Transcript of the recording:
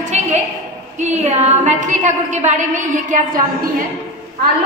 पूछेंगे कि मैथिली ठाकुर के बारे में ये क्या जानती हैं।